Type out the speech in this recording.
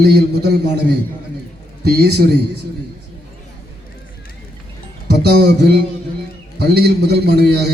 பள்ளியில் முதல் மாணவி பி. ஈஸ்வரி 10ஆம் வகுப்பில் பள்ளியில் முதல் மாணவியாக.